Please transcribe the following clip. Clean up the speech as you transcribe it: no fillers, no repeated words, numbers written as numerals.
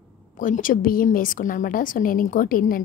కొంచెం బియ్యం వేసుకున్నాను అనమాట. సో నేను ఇంకోటి ఏంటంటే